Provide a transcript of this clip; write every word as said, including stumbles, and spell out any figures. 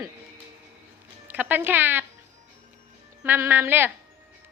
ข้าวปั้นครับ มัมมัมเลย.